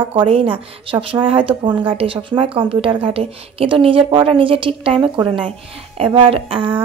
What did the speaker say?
করেই না, সবসময় হয়তো ফোন ঘাটে, সবসময় কম্পিউটার ঘাটে, কিন্তু নিজের পড়াটা নিজে ঠিক টাইমে করে নেয়। এবার।